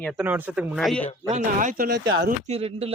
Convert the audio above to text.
எத்தனை வருஷத்துக்கு முன்னாடி? ஐயா, நான் 1962.